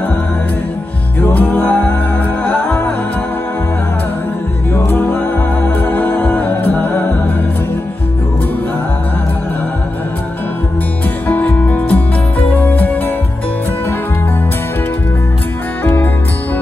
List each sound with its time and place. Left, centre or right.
1.2 s music: left
4.7 s music: left
11.2 s music: left
15.8 s music: left